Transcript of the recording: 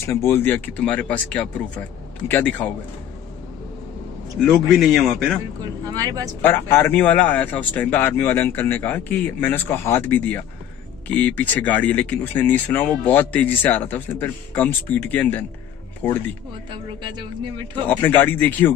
उसने बोल दिया कि तुम्हारे पास क्या प्रूफ है, तुम क्या दिखाओगे, लोग भी नहीं है वहाँ पे ना। बिल्कुल हमारे पास और आर्मी वाला आया था उस टाइम पे, आर्मी वाले अंकल ने कहा कि मैंने उसको हाथ भी दिया कि पीछे गाड़ी है, लेकिन उसने नहीं सुना, वो बहुत तेजी से आ रहा था, उसने फिर कम स्पीड के अंदर फोड़ दी। वो तब रुका जब उसने तो आपने गाड़ी देखी होगी।